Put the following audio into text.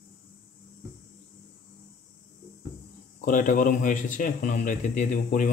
কড়াইটা গরম হয়ে এসেছে। এখন আমরা এতে দিয়ে দেবো পরিমাণ।